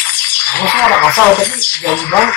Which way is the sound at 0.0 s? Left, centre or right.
Left.